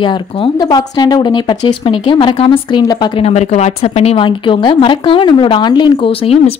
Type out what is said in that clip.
இருக்கும். இந்த பாக்ஸ் ஸ்டாண்டை உடனே பர்ச்சேஸ் பண்ணிக்க மறக்காம ஸ்க்ரீனில் பார்க்குற நம்பருக்கு வாட்ஸ்அப் பண்ணி வாங்கிக்கோங்க. மறக்காம நம்மளோட ஆன்லைன் கோர்ஸையும் மிஸ்